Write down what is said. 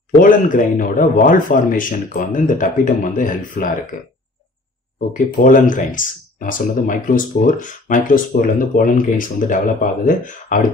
Pollen கிரைனோட வால் ஃபார்மேஷனுக்கு வந்து இந்த டப்பிட்டம் வந்து ஹெல்ப்ஃபுல்லாக இருக்குது. Okay, pollen grains நான் சொன்னது மைக்ரோஸ்போர்லேருந்து போலன் கிரைன்ஸ் வந்து டெவலப் ஆகுது. அப்படி.